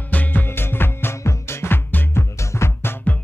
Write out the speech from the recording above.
(no speech)